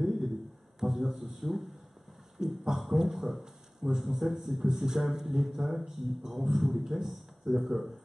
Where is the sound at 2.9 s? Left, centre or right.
Centre.